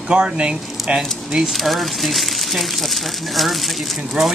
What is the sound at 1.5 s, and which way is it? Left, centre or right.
Speech, centre.